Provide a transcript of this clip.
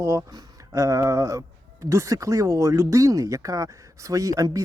досикливого людини, яка свої амбіції.